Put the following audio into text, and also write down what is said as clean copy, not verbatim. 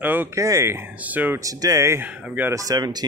Okay, so today I've got a 17